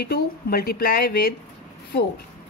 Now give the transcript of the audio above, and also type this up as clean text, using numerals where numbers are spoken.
2 multiply with 4.